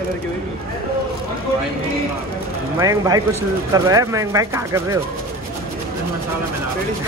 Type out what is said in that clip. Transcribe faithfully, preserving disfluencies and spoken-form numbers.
मयंक भाई कुछ कर रहा है। मयंक भाई क्या कर रहे हो? मसाला मिला।